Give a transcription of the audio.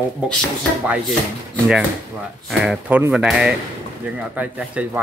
បុកវាយគេ អញ្ចឹង បាទ ធន់ប៉ុន្តែ យើងអត់តែចេះចេញ។